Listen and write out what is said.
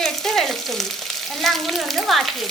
8 വെളുത്തുള്ളി എല്ലാം കൂടി ഒന്ന് വാട്ടിയെടുക്കാം.